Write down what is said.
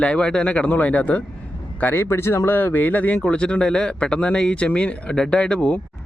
ലൈവായിട്ട് തന്നെ കിടന്നുള്ളൂ അതിന്റെ അകത്ത്. കരയിൽ പിടിച്ച് നമ്മൾ വെയിലധികം കുളിച്ചിട്ടുണ്ടെങ്കിൽ പെട്ടെന്ന് തന്നെ ഈ ചെമ്മീൻ ഡെഡായിട്ട് പോവും.